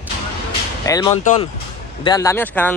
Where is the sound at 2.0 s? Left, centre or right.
Centre.